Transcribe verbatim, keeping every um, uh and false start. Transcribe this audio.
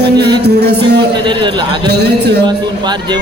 म्हणजे थोडंसं जरी धरलं अगरबत्तीपासून फार जेवण.